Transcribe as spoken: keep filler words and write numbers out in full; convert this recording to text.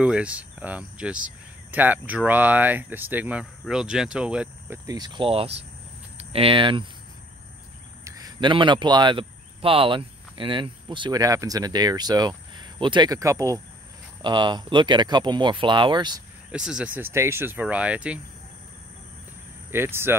Is um, just tap dry the stigma real gentle with, with these cloths, and then I'm gonna apply the pollen, and then we'll see what happens in a day or so. We'll take a couple uh, look at a couple more flowers. This is a Cistaceous variety. It's uh,